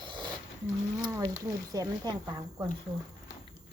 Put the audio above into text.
ว่าจะกินแซ่บมันแทงปากกูก่อนสู